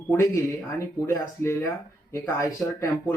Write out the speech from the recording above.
पुढे गेली आणि पुढे असलेल्या एका आयशर टेम्पो.